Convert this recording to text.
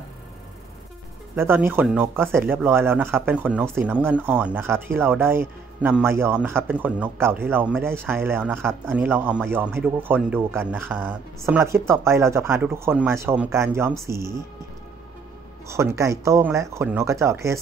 และตอนนี้ขนนกก็เสร็จเรียบร้อยแล้วนะครับเป็นขนนกสีน้ำเงินอ่อนนะครับที่เราได้นำมาย้อมนะครับเป็นขนนกเก่าที่เราไม่ได้ใช้แล้วนะครับอันนี้เราเอามาย้อมให้ทุกคนดูกันนะครับสำหรับคลิปต่อไปเราจะพาทุกคนมาชมการย้อมสี ขนไก่โต้งและขนนกกระจอกเทศ